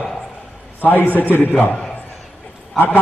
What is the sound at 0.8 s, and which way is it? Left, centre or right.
A man's voice, left.